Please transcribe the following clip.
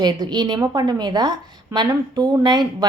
ఈ నిమ్మపండు మీద మనం 29.